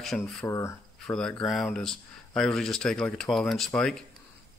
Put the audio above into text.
For that ground is I usually just take like a 12-inch spike.